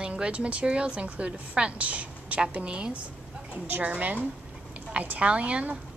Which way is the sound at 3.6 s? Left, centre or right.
Right.